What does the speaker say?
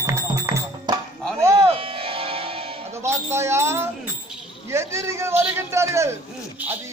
அதை பார்த்தாயா, எதிரிகள் வருகின்றார்கள். அது.